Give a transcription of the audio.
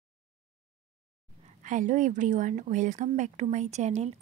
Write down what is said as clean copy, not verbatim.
Hello everyone, welcome back to my channel.